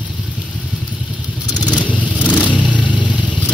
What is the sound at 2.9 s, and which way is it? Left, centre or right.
Vehicle, right.